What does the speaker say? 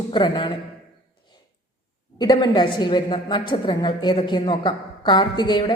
ശുക്രനാണ്. ഇടവൻ രാശിയിൽ വരുന്ന നക്ഷത്രങ്ങൾ ഏതൊക്കെയെന്ന് നോക്കാം. കാർത്തികയുടെ